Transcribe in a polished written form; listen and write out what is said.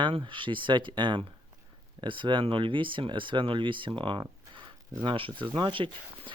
N60M SV08, SV08A. Не знаю, що це значить.